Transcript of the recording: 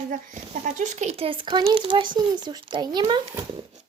Ta paczuszkę i to jest koniec właśnie, nic już tutaj nie ma.